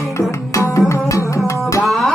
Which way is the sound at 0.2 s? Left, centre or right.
Left.